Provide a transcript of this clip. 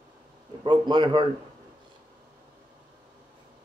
It broke my heart.